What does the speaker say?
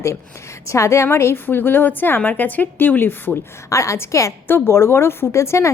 ছাদে আমার এই ফুলগুলো হচ্ছে আমার কাছে টিউলিপ ফুল। আর আজকে এত বড় বড় ফুটেছে না।